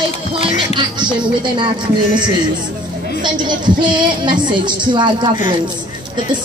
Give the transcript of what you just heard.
Climate action within our communities, sending a clear message to our governments that the